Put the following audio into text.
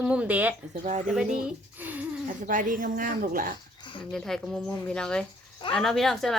มุมเดะ สบายดี สบายดี สบายดีงามๆ ลูกหละ เดือนไทยก็มุมๆ พี่น้องเอ้ย เอาเนาะพี่น้อง สำหรับ